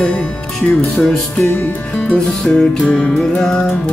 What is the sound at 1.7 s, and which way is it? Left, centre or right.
Music, left.